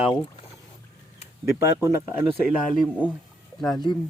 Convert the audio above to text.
Di pa ako nakaano sa ilalim, oh. Lalim.